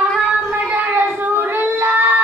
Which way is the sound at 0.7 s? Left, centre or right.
Right.